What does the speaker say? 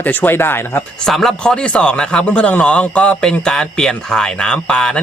จะช่วยได้นะครับสำหรับข้อที่2นะครับเพื่อนๆน้องๆก็เป็นการเปลี่ยนถ่ายน้ำปลานั่น